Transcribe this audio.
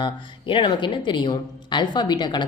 ஏன்னா நமக்கு என்ன தெரியும்? ஆல்ஃபா பீட்டாக்கான.